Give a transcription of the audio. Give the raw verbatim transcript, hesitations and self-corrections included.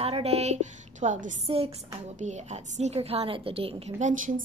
Saturday, twelve to six, I will be at SneakerCon at the Dayton Convention.